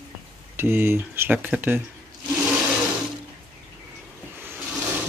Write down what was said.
Die Schleppkette.